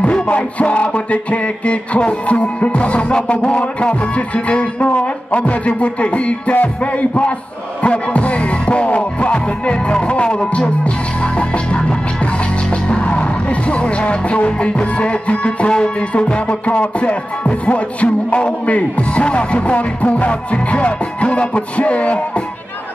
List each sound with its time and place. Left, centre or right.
0.0 s music: left
12.8 s music: left